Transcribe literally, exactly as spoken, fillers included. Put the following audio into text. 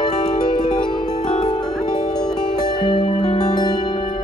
(no speech)